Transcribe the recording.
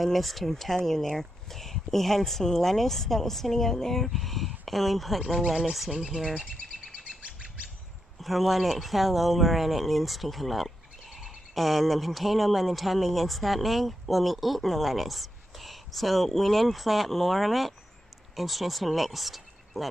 I missed to tell you there. We had some lettuce that was sitting out there, and we put the lettuce in here. For one, it fell over and it needs to come out. And the potato, by the time it gets that big, will be eating the lettuce. So we didn't plant more of it. It's just a mixed.